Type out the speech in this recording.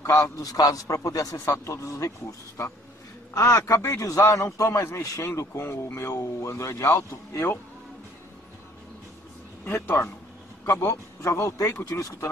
Dos casos para poder acessar todos os recursos, tá? Ah, acabei de usar, não estou mais mexendo com o meu Android Auto, eu retorno. Acabou, já voltei, continuo escutando.